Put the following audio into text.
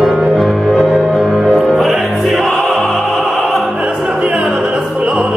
Valencia es la tierra de las flores.